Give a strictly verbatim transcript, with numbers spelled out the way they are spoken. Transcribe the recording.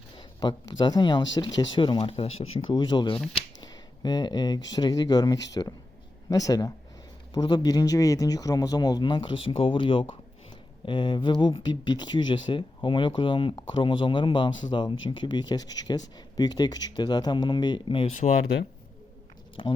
Bak, zaten yanlışları kesiyorum arkadaşlar. Çünkü uyuz oluyorum. Ve e, sürekli görmek istiyorum. Mesela burada birinci ve yedinci kromozom olduğundan crossing over yok. E, ve bu bir bitki hücresi. Homolog kromozomların bağımsız dağılımı. Çünkü büyük S küçük s, büyük D küçük D. Zaten bunun bir mevzusu vardı.